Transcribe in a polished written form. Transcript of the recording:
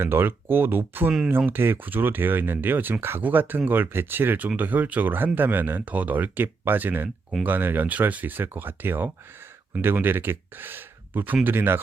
넓고 높은 형태의 구조로 되어 있는데요. 지금 가구 같은 걸 배치를 좀 더 효율적으로 한다면은 더 넓게 빠지는 공간을 연출할 수 있을 것 같아요. 군데군데 이렇게 물품들이나